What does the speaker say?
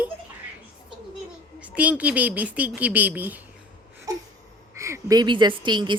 Stinky baby, stinky baby. Babies are stinky.